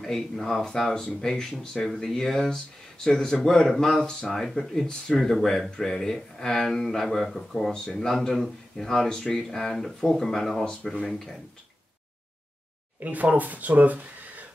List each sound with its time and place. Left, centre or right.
0.0 s speech: centre
4.3 s speech: centre
10.6 s speech: left
11.1 s speech: centre
13.0 s speech: right